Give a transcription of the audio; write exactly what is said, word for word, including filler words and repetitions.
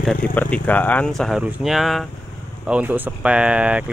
Ada di pertigaan, seharusnya untuk spek.